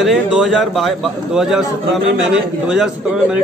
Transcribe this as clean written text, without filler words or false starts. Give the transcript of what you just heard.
मैंने 2017 में मैंने।